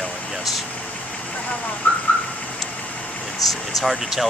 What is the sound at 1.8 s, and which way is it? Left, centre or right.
Car alarm, left.